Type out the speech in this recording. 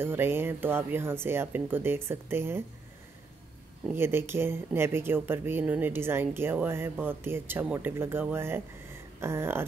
हो रहे हैं, तो आप यहाँ से आप इनको देख सकते हैं। ये देखिए, नेबी के ऊपर भी इन्होंने डिज़ाइन किया हुआ है, बहुत ही अच्छा मोटिव लगा हुआ है।